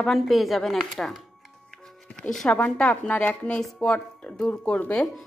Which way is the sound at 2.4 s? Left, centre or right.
Left.